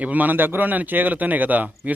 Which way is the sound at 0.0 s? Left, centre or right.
Right.